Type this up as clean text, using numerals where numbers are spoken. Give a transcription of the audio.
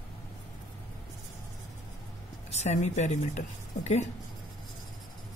Semi perimeter. Okay.